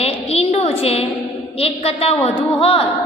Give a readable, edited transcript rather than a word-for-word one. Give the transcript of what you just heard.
ઈંડું છે, એક કરતાં વધુ હોય.